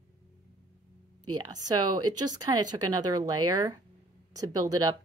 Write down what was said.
Yeah, so it just kind of took another layer to build it up.